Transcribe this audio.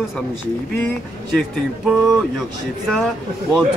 32, 64, 64, 1, 2.